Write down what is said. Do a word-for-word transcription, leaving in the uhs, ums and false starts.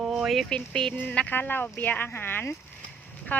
ยฟินๆนะคะเหล้าเบียร์อาหาร